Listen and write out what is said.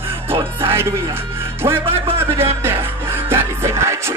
Turn sideway. Where my Barbie them there? Girl is in I tree.